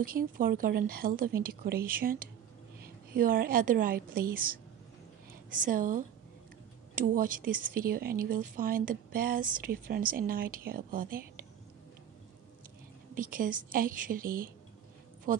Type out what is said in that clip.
Looking for garden Halloween decoration? You are at the right place. So, do watch this video and you will find the best reference and idea about it. Because actually, for